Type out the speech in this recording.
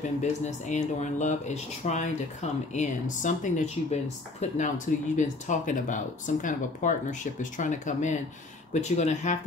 In business and or in love is trying to come in. Something that you've been putting out to, you've been talking about, some kind of a partnership is trying to come in, but you're going to have to